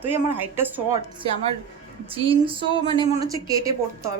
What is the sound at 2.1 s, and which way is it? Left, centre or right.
A woman's voice, centre.